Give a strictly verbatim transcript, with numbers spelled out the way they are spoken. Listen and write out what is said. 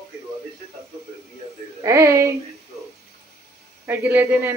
Ehi, lagi liatin.